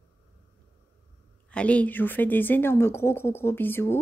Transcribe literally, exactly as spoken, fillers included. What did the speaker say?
Allez, je vous fais des énormes gros gros gros bisous.